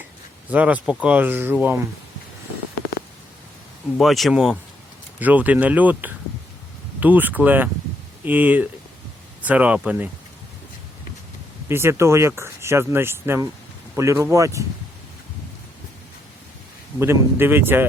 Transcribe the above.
Зараз покажу вам. Бачимо жовтий нальот, тускле і царапини. Після того, як зараз почнемо полірувати, будемо дивитися.